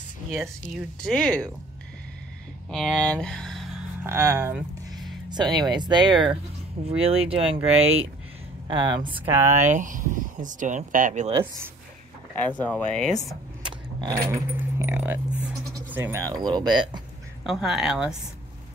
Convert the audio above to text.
Yes, you do. And so anyways, they are really doing great. Sky is doing fabulous, as always. Here, let's zoom out a little bit. Oh, hi, Alice.